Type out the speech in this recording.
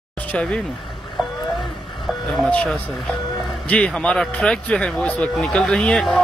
Ahmad Shah sir जी, हमारा truck जो है वो इस वक्त निकल रही है।